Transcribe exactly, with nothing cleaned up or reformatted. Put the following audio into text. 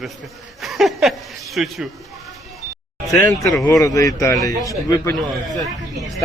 Шучу. Центр города Італії. Щоб ви розуміли, це.